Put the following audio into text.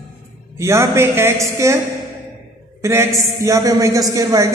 यहाँ पे x square, फिर एक्स, यहाँ पे omega square Y.